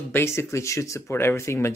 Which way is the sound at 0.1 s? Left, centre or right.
Left.